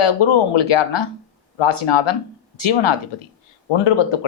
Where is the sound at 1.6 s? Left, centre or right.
Left.